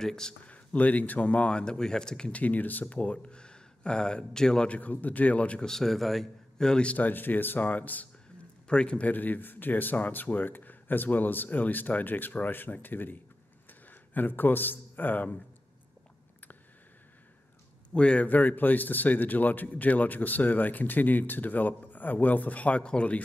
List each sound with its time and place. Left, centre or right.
0.0 s speech: centre
0.5 s speech: left; by 2.3 s centre
2.3 s speech: left; by 4.6 s centre
4.6 s a man's voice: left
5.6 s a man's voice: centre
6.7 s speech: left
7.0 s a man's voice: left
8.6 s speech: left
9.1 s a man's voice: left
17.9 s a man's voice: left